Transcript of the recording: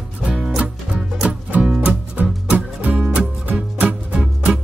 (no speech)